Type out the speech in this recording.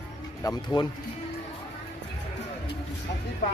ดำโทน